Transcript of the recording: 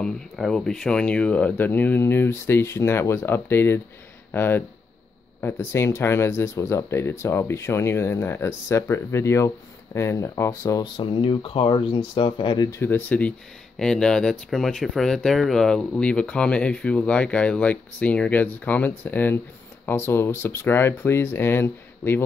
I will be showing you the new news station that was updated at the same time as this was updated. So I'll be showing you in that a separate video, and also some new cars and stuff added to the city. And that's pretty much it for that there. Leave a comment if you would like. I like seeing your guys' comments, and also subscribe please, and leave a